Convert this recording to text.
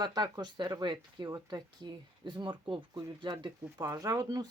А також серветки отакі з морковкою для декупажа. Одну.